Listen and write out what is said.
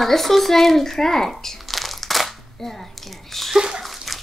This one's not even cracked. Oh, gosh.